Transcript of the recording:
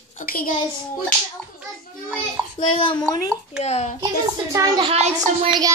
Okay, guys. Let's do it. Layla Moni? Yeah. Give us some time to hide somewhere, guys.